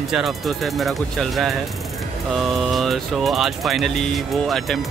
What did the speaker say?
3-4 हफ्तों से मेरा कुछ चल रहा है। सो आज फाइनली वो अटेम्प्ट।